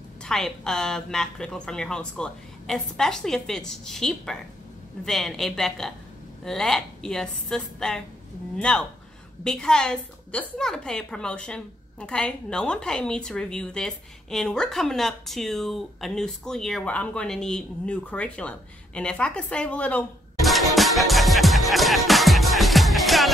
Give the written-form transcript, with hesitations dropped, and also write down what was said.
Type of math curriculum from your homeschool, especially if it's cheaper than Abeka, let your sister know, because this is not a paid promotion, okay? No one paid me to review this, and we're coming up to a new school year where I'm going to need new curriculum. And if I could save a little.